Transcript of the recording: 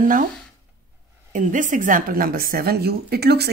Now, in this example number 7, it looks